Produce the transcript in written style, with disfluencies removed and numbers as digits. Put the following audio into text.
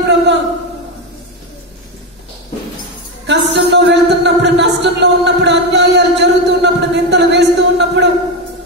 ప్రభా. కష్టంలో వెళ్తున్నప్పుడు, నష్టంలో ఉన్నప్పుడు, అన్యాయాలు జరుగుతున్నప్పుడు, నిందలు వేస్తూ ఉన్నప్పుడు.